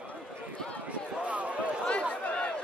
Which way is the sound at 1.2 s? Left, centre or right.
Right.